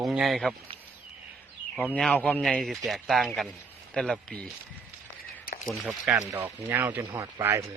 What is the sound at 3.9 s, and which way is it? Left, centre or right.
Speech, centre.